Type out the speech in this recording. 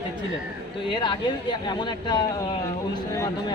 ছিলেন, তো এর আগে এমন একটা অনুষ্ঠানের মাধ্যমে।